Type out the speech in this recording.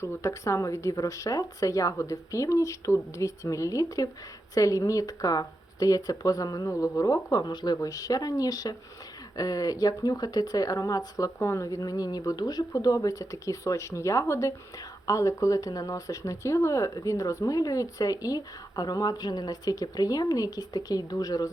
Так само від Yves Rocher, це "Ягоди в північ", тут 200 мл. Це лімітка, здається, позаминулого року, а можливо, і ще раніше. Як нюхати цей аромат з флакону, він мені ніби дуже подобається, такі сочні ягоди. Але коли ти наносиш на тіло, він розмилюється, і аромат вже не настільки приємний, якийсь такий дуже.